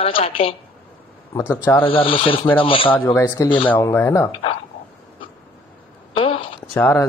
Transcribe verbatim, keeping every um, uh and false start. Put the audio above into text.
चाहते हैं। मतलब चार हज़ार में सिर्फ मेरा मसाज होगा, इसके लिए मैं आऊँगा, है ना? हम्म? चार।